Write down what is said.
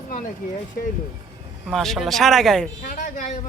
মানে কি, এই সেই লোক। মাশাআল্লাহ, সারা গায়ে। সারা গায়ে।